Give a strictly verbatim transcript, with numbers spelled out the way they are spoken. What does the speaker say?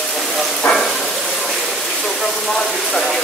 To opravdu má.